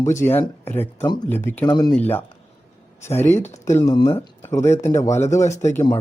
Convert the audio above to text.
ചെയ്യാൻ രക്തം ലഭിക്കണമെന്നില്ല. ശരീരത്തിൽ നിന്ന് ഹൃദയത്തിൻ്റെ വലതുവശത്തേക്ക്.